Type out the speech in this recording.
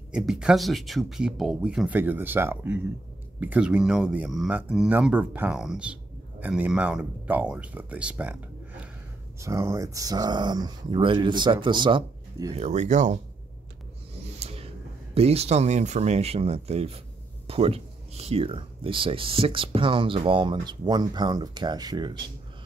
Because there's two people, we can figure this out. Because we know the number of pounds and the amount of dollars that they spent. So it's, you ready to set this up? Yes. Here we go. Based on the information that they've put here, they say 6 pounds of almonds, 1 pound of cashews.